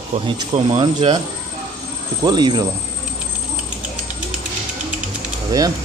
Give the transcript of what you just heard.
Corrente de comando já ficou livre lá. Tá vendo?